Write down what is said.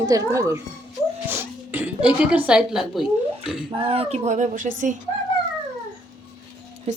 তো এরকমই বসবো। এই কেকের সাইড লাগবেই। মা, কি ভয় ভয় বসেছি।